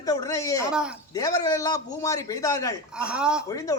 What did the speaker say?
உடனேயே தேவர்கள் எல்லாம் பூமாரி பெய்தார்கள். ஆஹா. பொழிந்த.